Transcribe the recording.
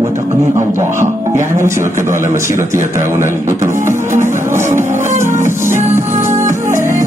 وتقنين أوضاعها. يعني يؤكد على مسيرة التعاون.